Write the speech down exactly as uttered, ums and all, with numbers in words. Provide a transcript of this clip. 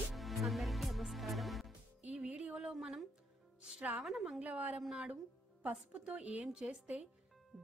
అందరికీ నమస్కారం. ఈ వీడియోలో మనం శ్రావణ మంగళవారం నాడు పసుపుతో ఏం చేస్తే